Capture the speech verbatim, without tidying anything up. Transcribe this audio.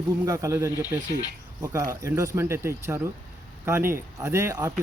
భూమిగా కలదని చెప్పేసి ఒక ఎండోస్మెంట్ అయితే ఇచ్చారు. కానీ అదే ఆఫీస్.